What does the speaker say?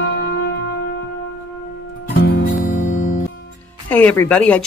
Hey everybody, I